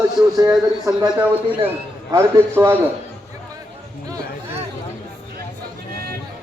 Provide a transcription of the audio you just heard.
शिवसह्याद्री संघाच्या वतीनं हार्दिक स्वागत.